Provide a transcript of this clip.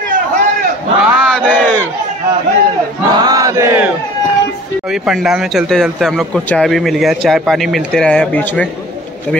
महादेव महादेव। अभी पंडाल में चलते चलते हम लोग को चाय भी मिल गया, चाय पानी मिलते रहा है बीच में। तभी।